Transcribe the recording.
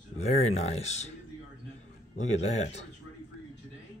Very nice. Look at that.